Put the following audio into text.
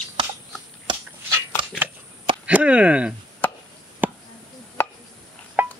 हाँ।